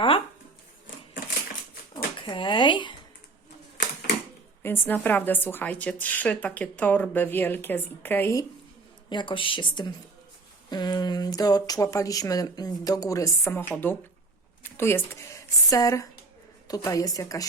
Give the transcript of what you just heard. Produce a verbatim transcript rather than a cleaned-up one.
Okej. Więc naprawdę, słuchajcie, trzy takie torby wielkie z Ikei. Jakoś się z tym mm, doczłapaliśmy do góry z samochodu. Tu jest ser, tutaj jest jakaś